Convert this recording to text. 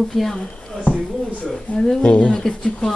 Pierre. Ah, c'est bon ça. Ah bah oui, non, mais qu'est-ce que tu crois?